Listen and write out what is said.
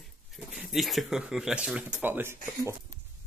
Niet doen, als je hem laat vallen is hij kapot.